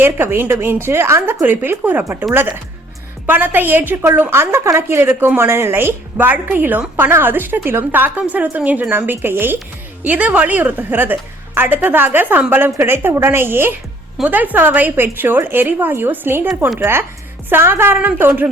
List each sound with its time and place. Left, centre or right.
0.0 s a woman's voice: right